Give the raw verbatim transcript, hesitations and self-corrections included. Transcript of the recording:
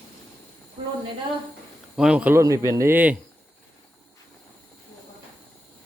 รุ่นเลยเด้อ โอ้ยมันขลุ่นไม่เป็นดิ